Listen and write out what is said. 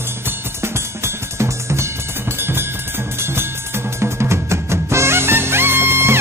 (no speech)